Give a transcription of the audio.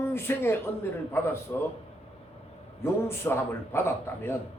영생의 은혜를 받아서 용서함을 받았다면.